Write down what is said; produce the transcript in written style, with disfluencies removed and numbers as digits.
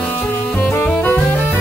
(no speech)